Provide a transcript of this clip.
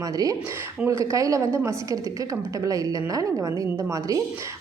மாதிரி உங்களுக்கு கையில் வந்து மசிக்கிறதுக்கு கம்ஃபர்டபுளாக இல்லைன்னா நீங்கள் வந்து இந்த மாதிரி.